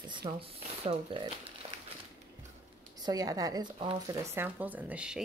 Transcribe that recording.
It smells so good. So yeah, that is all for the samples and the shades.